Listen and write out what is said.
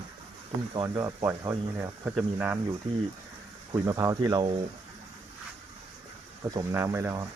ตุ้มตอนก็ปล่อยเขาอย่างนี้เลยครับเขาจะมีน้ำอยู่ที่ ขุยมะพร้าวที่เรา ผสมน้ำไว้แล้วครับ